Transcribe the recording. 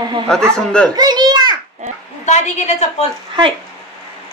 अति सुंदर। दादी के लिए चप्पल। हाय।